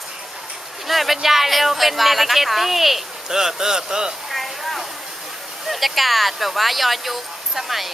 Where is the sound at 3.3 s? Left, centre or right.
Centre.